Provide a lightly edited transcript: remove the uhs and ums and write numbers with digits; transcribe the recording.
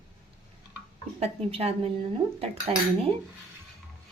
20 ನಿಮಿಷ ಆದಮೇಲೆ ನಾನು ತಟ್ತಾ ಇದ್ದೀನಿ.